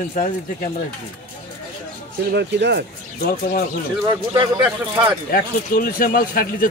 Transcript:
চারিদিকে camera. Silver কি দর? দর কমা এখন। সিলভার গোটা গোটা 160। 140-এর মাল 60 লিটার।